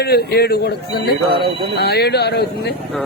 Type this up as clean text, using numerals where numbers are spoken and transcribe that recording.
7 కొడుతుంది, 7-6 అవుతుంది.